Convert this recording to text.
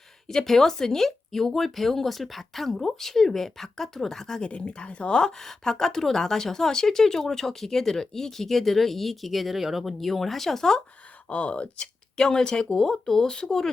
이제 배웠으니 요걸 배운 것을 바탕으로 실외 바깥으로 나가게 됩니다. 그래서 바깥으로 나가셔서 실질적으로 저 기계들을, 이 기계들을 여러분 이용을 하셔서 직경을 재고 또 수고를.